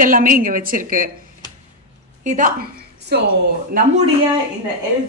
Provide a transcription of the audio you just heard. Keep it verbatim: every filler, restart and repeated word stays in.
எல்லாமே இங்கே வச்சிருக்கு. இதான் ஸோ நம்முடைய இந்த எல்.